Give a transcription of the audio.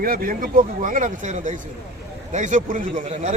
இப்போ எங்க போக்குக்கு வாங்க, நாங்கள் செய்கிறோம். தயவுசெய்து புரிஞ்சுக்கோங்க. நிறைய.